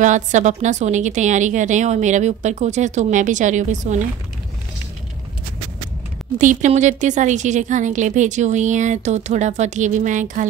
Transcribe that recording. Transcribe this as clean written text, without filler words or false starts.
बाद सब अपना सोने की तैयारी कर रहे हैं और मेरा भी ऊपर कोच है तो मैं भी जा रही हूँ अभी सोने। दीप ने मुझे इतनी सारी चीज़ें खाने के लिए भेजी हुई हैं, तो थोड़ा बहुत ये भी मैं खा।